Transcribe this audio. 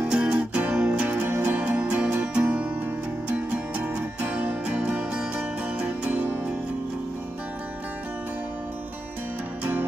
(no speech)